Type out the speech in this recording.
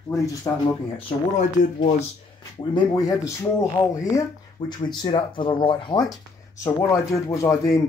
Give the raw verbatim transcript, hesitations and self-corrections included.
Really to start looking at. So what I did was, remember we had the small hole here, which we'd set up for the right height. So what I did was I then